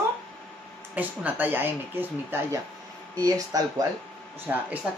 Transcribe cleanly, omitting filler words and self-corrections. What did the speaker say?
Es una talla M, que es mi talla, y es tal cual. O sea, esta